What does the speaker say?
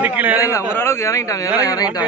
இல்ல, ஓரளவுக்கு இறங்கிட்டாங்க, எல்லாம் இறங்கிட்டாங்க.